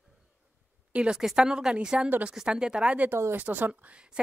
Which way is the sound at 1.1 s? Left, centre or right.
Centre.